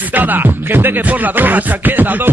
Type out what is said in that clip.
Gente que por la droga se ha quedado.